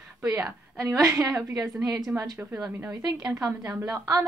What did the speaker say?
But yeah, anyway, I hope you guys didn't hate it too much. Feel free to let me know what you think and comment down below on